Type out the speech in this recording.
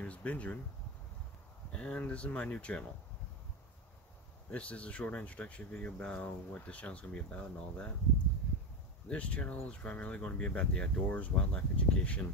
Name is Benjamin, and this is my new channel. This is a short introduction video about what this channel is going to be about and all that. This channel is primarily going to be about the outdoors, wildlife education,